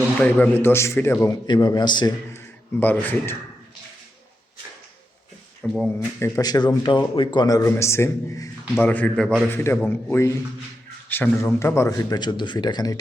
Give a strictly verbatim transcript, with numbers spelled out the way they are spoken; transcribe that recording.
রুমটা এভাবে দশ ফিট এবং এভাবে আছে বারো ফিট এবং এই পাশের রুমটাও ওই কর্নার রুমের সেম বারো ফিট বাই বারো ফিট এবং ওই সামনের রুমটা বারো ফিট বাই চোদ্দো ফিট। এখানে।